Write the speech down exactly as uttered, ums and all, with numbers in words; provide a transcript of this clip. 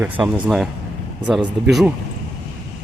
Сам не знаю. Зараз добіжу.